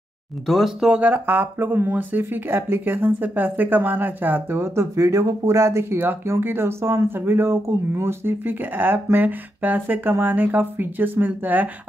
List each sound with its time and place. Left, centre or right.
0.5 s speech: centre; by 11.7 s right